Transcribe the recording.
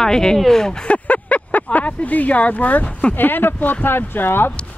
I have to do yard work and a full-time job.